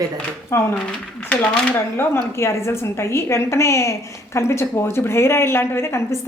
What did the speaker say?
అది. అవునవును. So long రన్లో మనకి ఆ రిజల్ట్స్ ఉంటాయి, వెంటనే కనిపించకపోవచ్చు. ఇప్పుడు హెయిర్ ఆయిల్ లాంటివి అయితే కనిపిస్తాయి.